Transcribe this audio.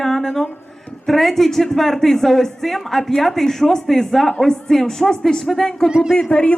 Третій, четвертий за ось цим, а п'ятий, шостий за ось цим. Шостий швиденько туди тарілку.